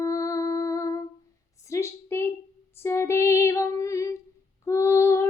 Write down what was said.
സൃഷ്ടിച്ച ദൈവം.